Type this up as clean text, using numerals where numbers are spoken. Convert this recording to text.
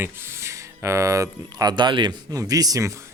А далі, ну, 8.